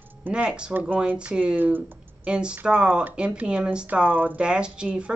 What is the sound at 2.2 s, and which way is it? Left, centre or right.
Speech, centre.